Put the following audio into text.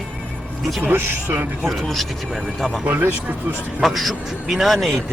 Kurtuluş sonra Dikimevi. Kurtuluş Dikimevi, tamam. Kolej Kurtuluş Dikimevi. Bak şu bina neydi?